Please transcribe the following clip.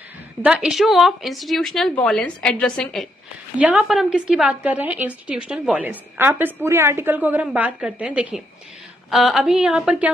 The issue of institutional violence, addressing it. यहाँ पर हम किसकी बात कर रहे हैं? Institutional violence. आप इस पूरे आर्टिकल को अगर हम बात करते हैं, देखिए अभी यहाँ पर क्या